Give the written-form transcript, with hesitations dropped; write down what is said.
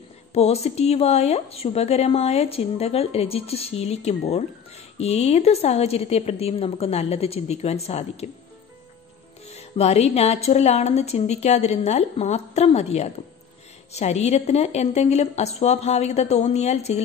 പോസിറ്റീവായ ശുഭകരമായ ചിന്തകൾ രചിച്ച് ശീലിക്കുമ്പോൾ ഏത് സാഹചര്യത്തെ പ്രതിയും നമുക്ക് നല്ലത് ചിന്തിക്കുവാൻ സാധിക്കും. വറി നാച്ചുറൽ ആണെന്ന് ചിന്തിക്കാതിരുന്നാൽ മാത്രം മതിയാകും. ശരീരത്തിന് എന്തെങ്കിലും അസ്വാഭാവികത തോന്നിയാൽ ചികിത്സ.